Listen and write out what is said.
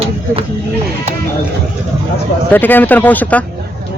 त्या ठिकाणी मित्रांनो पाहू शकता.